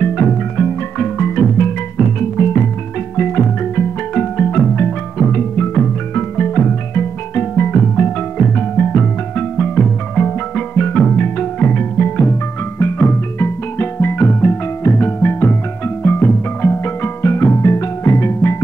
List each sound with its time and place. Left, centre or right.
0.0 s music: centre
12.7 s music: left